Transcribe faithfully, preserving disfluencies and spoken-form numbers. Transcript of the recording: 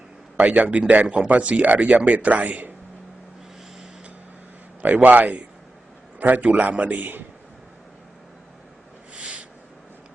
ไปยังดินแดนของพระศรีอริยเมตไตร ไปไหว้ พระจุลามณี